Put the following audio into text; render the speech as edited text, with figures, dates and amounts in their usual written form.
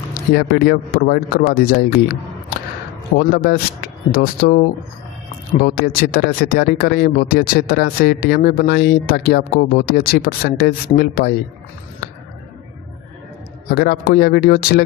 यह PDF provide करवा दी जाएगी। All the best दोस्तों, बहुत ही अच्छी तरह से तैयारी करें, बहुत ही अच्छी तरह से TMA बनाएं ताकि आपको बहुत ही अच्छी परसेंटेज मिल पाए। अगर आपको यह वीडियो अच्छी लगी।